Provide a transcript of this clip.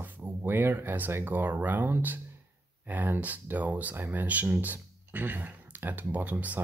Wear as I go around, and those I mentioned at the bottom side.